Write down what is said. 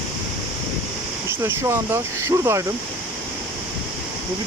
İşte şu anda şuradaydım. Bu bir